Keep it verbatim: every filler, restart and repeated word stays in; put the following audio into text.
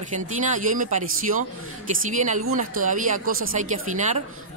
Argentina, y hoy me pareció que si bien algunas todavía cosas hay que afinar,